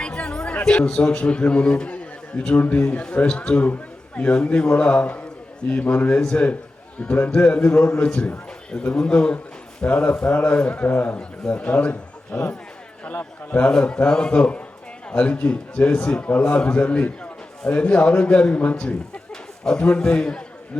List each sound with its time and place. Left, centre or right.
0.0 s chatter: left
0.9 s a man's voice: left
6.1 s a man's voice: left
10.8 s a man's voice: left
13.6 s a man's voice: left
19.3 s a sound: centre
20.0 s a man's voice: centre